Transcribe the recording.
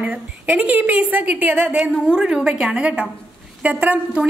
എനിക്ക് ഈ പീസ് കിട്ടിയത് അതേ 100 രൂപയ്ക്കാണ് കേട്ടോ. ഇതെത്ര തുണി.